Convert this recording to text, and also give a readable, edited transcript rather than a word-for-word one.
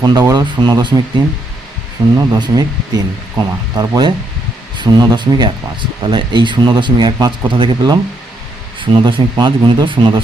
কোনটা বড়? 0.3, 0.3 কমা, তারপরে 0.15। তাহলে এই 0.15 কোথা থেকে পেলাম? 0.5 গুণিত 0।